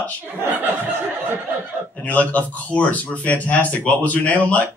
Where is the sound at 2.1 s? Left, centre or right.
Left.